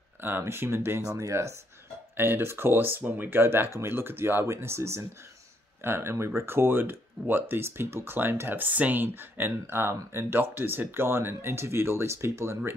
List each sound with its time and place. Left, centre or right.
0.2 s speech: right
1.1 s speech: right
2.1 s speech: right